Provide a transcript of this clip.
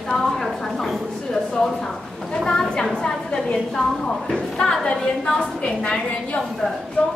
刀还有传统服饰的收藏，跟大家讲一下这个镰刀吼，大的镰刀是给男人用的，中。